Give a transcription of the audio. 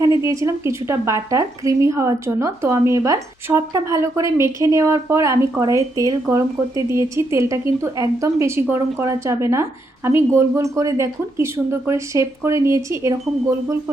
এখানে দিয়েছিলাম কিছুটা বাটার ক্রিমি হওয়ার জন্য। তো আমি এবার সবটা ভালো করে মেখে নেওয়ার পর আমি কড়াইয়ে তেল গরম করতে দিয়েছি। তেলটা কিন্তু একদম বেশি গরম করা যাবে না। আমি গোল গোল করে দেখুন কি সুন্দর করে শেপ করে নিয়েছি। এরকম গোল গোল।